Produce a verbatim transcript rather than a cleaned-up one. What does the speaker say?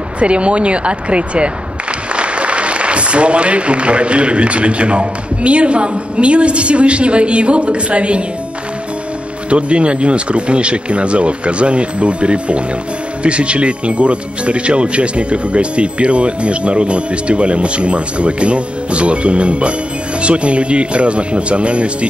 Церемонию открытия. Салам алейкум, дорогие любители кино. Мир вам, милость Всевышнего и его благословение. В тот день один из крупнейших кинозалов Казани был переполнен. Тысячелетний город встречал участников и гостей первого международного фестиваля мусульманского кино «Золотой Минбар». Сотни людей разных национальностей.